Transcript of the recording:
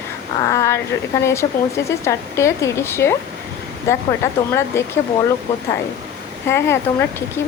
আর এখানে এসে পৌঁছেছি 4:30-এ। দেখো এটা তোমরা দেখে বলো কোথায়। হ্যাঁ হ্যাঁ, তোমরা ঠিকই।